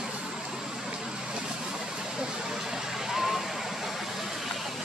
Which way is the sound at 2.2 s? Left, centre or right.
Centre.